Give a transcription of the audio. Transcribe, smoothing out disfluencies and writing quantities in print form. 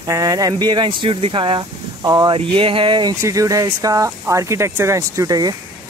And MBA का institute दिखाया, और ये है इंस्टीट्यूट है इसका आर्किटेक्चर का इंस्टीट्यूट है ये।